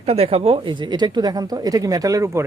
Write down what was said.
একটা দেখাবো, এই যে এটা একটু দেখান তো, এটা কি মেটালের উপরে?